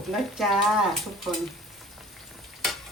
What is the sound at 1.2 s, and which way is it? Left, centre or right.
Frying, centre.